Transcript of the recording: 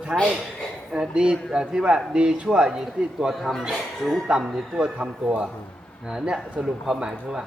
ท้าย ดีที่ว่าดีชั่วอยู่ที่ตัวทำสูงต่ำอยู่ตัวทำตัว เนี่ยสรุปความหมายคือว่า